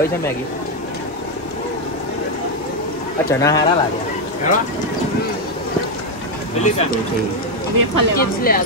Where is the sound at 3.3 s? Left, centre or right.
Centre.